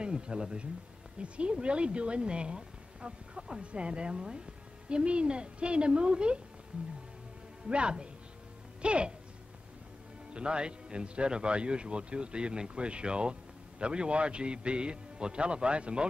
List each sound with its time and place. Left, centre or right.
0.0 s a man's voice: right
7.6 s a man's voice: right
10.3 s a man's voice: right